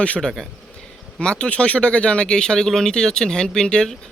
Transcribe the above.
600 টাকায়, মাত্র 600 টাকায় যারা নাকি এই শাড়িগুলো নিতে যাচ্ছেন হ্যান্ড প্রিন্টের।